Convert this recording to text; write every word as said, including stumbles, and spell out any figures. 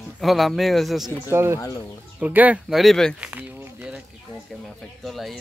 Hola amigos suscriptores. Malo, vos. ¿Por qué? ¿La gripe? Sí, vos vieras que como que me afectó la ida.